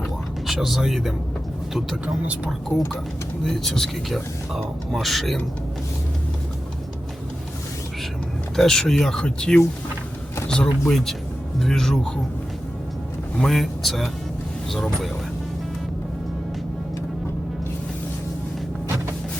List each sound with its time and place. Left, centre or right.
0.4 s speech: centre
2.2 s speech: centre
2.5 s speech: centre
8.5 s speech: centre
13.3 s speech: centre